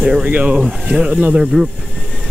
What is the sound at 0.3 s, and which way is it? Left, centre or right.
Speech, right.